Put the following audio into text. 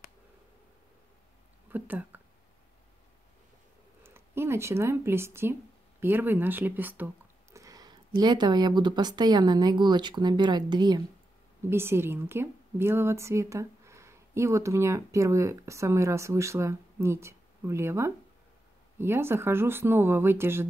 Вот так. И начинаем плести первый наш лепесток. Для этого я буду постоянно на иголочку набирать 2 бисеринки белого цвета. И вот у меня первый самый раз вышла нить влево. Я захожу снова в эти же